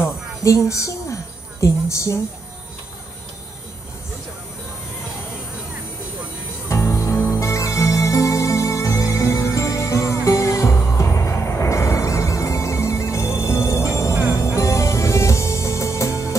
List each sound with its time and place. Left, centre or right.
0.0 s music: left
6.7 s music: left